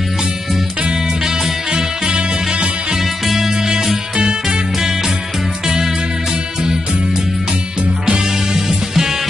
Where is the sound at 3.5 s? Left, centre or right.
Centre.